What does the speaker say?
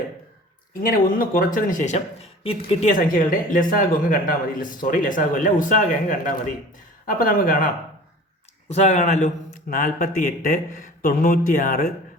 ഇങ്ങനെ ഒന്ന് കുറച്ചതിന് ശേഷം ഈ കിട്ടിയ സംഖ്യകളുടെ ലസാഗു അങ്ങ് കണ്ടാൽ മതി. സോറി, ലസാഗു അല്ല, ഉസാഗ അങ്ങ് കണ്ടാൽ മതി. അപ്പോൾ നമുക്ക് കാണാം, ഉസാഗ കാണാമല്ലോ. 48, 96,